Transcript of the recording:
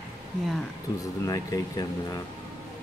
Ja. Toen ze ernaar keek en.